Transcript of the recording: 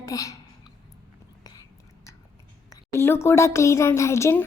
ಇಲ್ಲೂ ಕೂಡ clean and hygiene.